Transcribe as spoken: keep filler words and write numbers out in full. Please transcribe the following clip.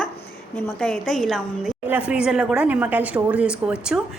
నిమ్మకాయ అయితే ఇలా ఉంది. ఇలా ఫ్రీజర్లో కూడా నిమ్మకాయలు స్టోర్ చేసుకోవచ్చు.